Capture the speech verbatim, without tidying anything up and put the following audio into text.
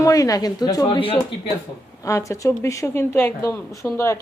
মরি না কিন্তু চব্বিশশো। কিপিয়ার সোল। আচ্ছা, চব্বিশশো কিন্তু একদম সুন্দর একটা।